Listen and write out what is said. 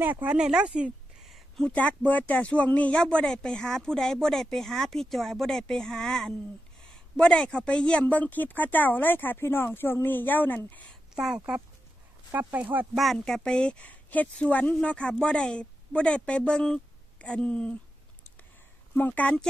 แม่ขวัญเนี่ยลาวสิฮู้จักเบิดจ้ะ ช่วงนี้เยาบ่ได้ไปหาผู้ใด บ่ได้ไปหาพี่จอย บ่ได้ไปหาอัน บ่ได้เข้าไปเยี่ยมเบิ่งคลิปเขาเจ้าเลยค่ะ พี่น้อง ช่วงนี้เยานั่นฟ้าวกลับไปฮอดบ้าน กลับไปเฮ็ดสวนเนาะค่ะ บ่ได้ไปเบิ่งอันหม่องการ